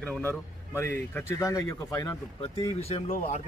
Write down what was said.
ఉన్నారు. మరి ఖచ్చితంగా ఈ యొక్క ఫైనాన్స్ ప్రతి విషయంలో ఆర్థిక.